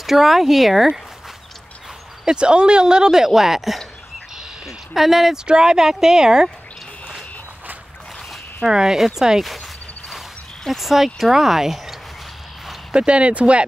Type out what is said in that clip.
Dry here. It's only a little bit wet. And then it's dry back there. All right, it's like dry. But then it's wet.